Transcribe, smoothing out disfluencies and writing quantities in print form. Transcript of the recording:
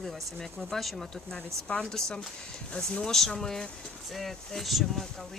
Як ми бачимо, тут навіть з пандусом, з ношами. Це те, що ми колись.